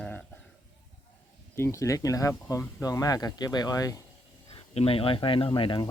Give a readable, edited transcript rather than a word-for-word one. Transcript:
กิ่งขี้เหล็กนี่แหละครับผมลวงมากก็เก็บไว้อ้อย เป็นไม้อ้อยไฟเนาะไม้ดัง